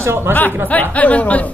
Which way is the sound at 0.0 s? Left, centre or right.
Right.